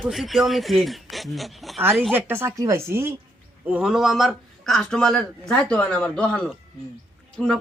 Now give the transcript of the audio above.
করছি তেও আমি ফেল। আর এই যে একটা চাকরি পাইছি, ওখানেও আমার কাস্টমারের যাইতো না আমার দোহানো। তোমরা।